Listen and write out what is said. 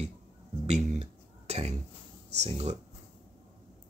Bintang singlet.